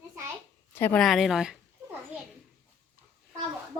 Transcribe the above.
ใช่พอนาได้ลอย บ่เห็น ตาบอด